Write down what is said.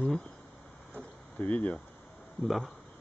Ты видео? Да.